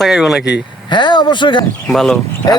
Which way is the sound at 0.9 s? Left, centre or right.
Left.